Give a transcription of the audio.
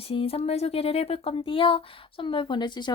주신 선물 소개를 해볼 건데요. 선물 보내주셔.